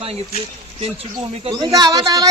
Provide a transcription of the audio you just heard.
सांगितले, त्यांची भूमिका त्यांनी स्पष्ट.